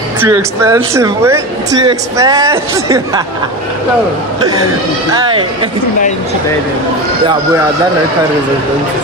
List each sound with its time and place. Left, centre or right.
0.2 s speech: centre
5.1 s speech: centre